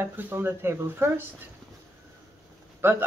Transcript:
I put on the table first, but